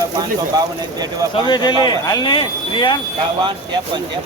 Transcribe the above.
552, 1 2 552. હાલ નહીં રિયાન. 52, 53.